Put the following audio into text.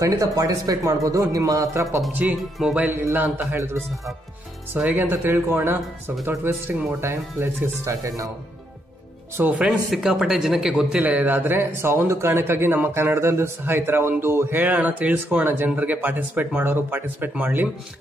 ಖಂಡಿತ ಪಾರ್ಟಿಸಿಪೇಟ್ ಮಾಡ್ಬೋದು, ನಿಮ್ಮ ಹತ್ರ PUBG mobile ಇಲ್ಲ ಅಂತ ಹೇಳಿದ್ರು ಸಹ. ಸೊ ಹೇಗೆ ಅಂತ ತಿಳ್ಕೊಳ್ಳೋಣ. So without wasting more time, let's get started ನಾವು. ಸೊ ಫ್ರೆಂಡ್ಸ್, ಸಿಕ್ಕಾಪಟ್ಟೆ ಜನಕ್ಕೆ ಗೊತ್ತಿಲ್ಲ ಇದಾದ್ರೆ, ಸೊ ಆ ಒಂದು ಕಾರಣಕ್ಕಾಗಿ ನಮ್ಮ ಕನ್ನಡದಲ್ಲೂ ಸಹ ಈ ತರ ಒಂದು ಹೇಳೋಣ, ತಿಳಿಸ್ಕೊಳ್ಳೋಣ ಜನರಿಗೆ. ಪಾರ್ಟಿಸಿಪೇಟ್ ಮಾಡೋರು ಪಾರ್ಟಿಸಿಪೇಟ್ ಮಾಡಲಿ.